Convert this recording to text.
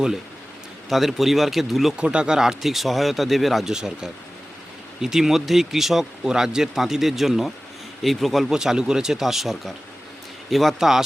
হলে তাদের পরিবারকে 2 লক্ষ টাকার আর্থিক সহায়তা দেবে রাজ্য সরকার। ইতিমধ্যেই কৃষক ও রাজ্যের তাঁতিদের জন্য এই প্রকল্প চালু করেছে তার সরকার। এবার তা।